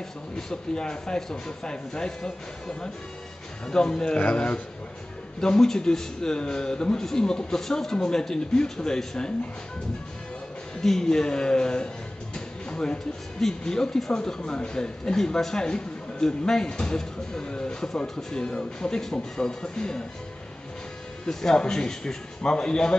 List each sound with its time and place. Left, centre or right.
0.4 s a man's voice: centre
3.6 s speech: left
5.4 s a man's voice: centre
10.8 s a man's voice: centre
21.3 s speech: centre